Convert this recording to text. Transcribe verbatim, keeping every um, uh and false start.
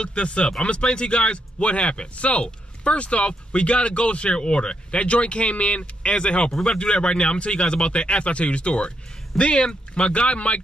Hooked us up. I'm gonna explain to you guys what happened. So, first off, we got a GoShare order. That joint came in as a helper. We're about to do that right now. I'm gonna tell you guys about that after I tell you the story. Then, my guy Mike